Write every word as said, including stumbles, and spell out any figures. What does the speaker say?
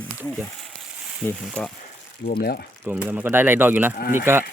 เดี๋ยว นี่ผมก็ รวมแล้ว รวมแล้วมันก็ได้หลายดอกอยู่นะ นี่ก็